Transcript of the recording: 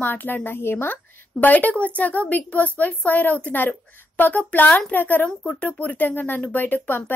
మాట్లాడిన హేమ బయటకు వచ్చాక బిగ్ బాస్ పై ఫైర్ అవుతున్నారు. పక్క ప్లాన్ ప్రకారం కుట్రపూరితంగా నన్ను బయటకు పంపారు.